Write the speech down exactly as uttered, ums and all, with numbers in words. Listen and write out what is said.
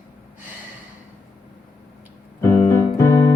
(no speech)